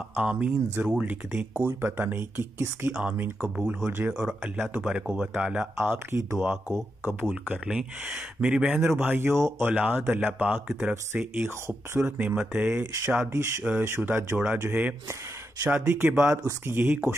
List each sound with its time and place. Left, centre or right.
0.2 s speech: centre
1.5 s speech: right; by 5.7 s centre
5.8 s speech: right
7.6 s speech: centre
8.7 s speech: right
15.6 s speech: right